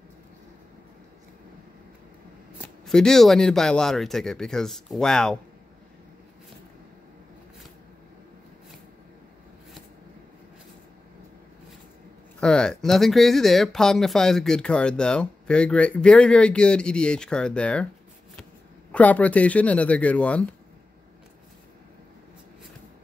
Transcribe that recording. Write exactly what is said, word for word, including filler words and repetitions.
If we do, I need to buy a lottery ticket because, wow. All right, nothing crazy there. Pognify is a good card, though. Very great, very, very good E D H card there. Crop Rotation, another good one.